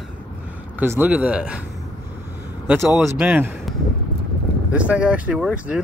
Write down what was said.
Because look at that. That's all it's been. This thing actually works, dude.